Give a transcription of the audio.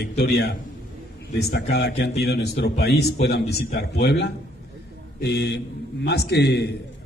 Trayectoria destacada que han tenido en nuestro país puedan visitar Puebla. Más que